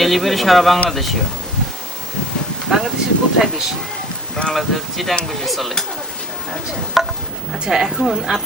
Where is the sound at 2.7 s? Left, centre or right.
Centre.